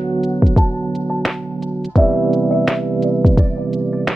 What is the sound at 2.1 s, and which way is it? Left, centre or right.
Music, centre.